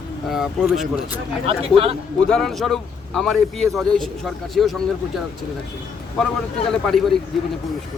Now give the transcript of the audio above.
প্রবেশ করেছে। উদাহরণস্বরূপ আমার এপিএস অজয় সরকার, সেও সংঘের প্রচারক ছিলেন একসময়, পরবর্তীকালে পারিবারিক জীবনে প্রবেশ করেছে।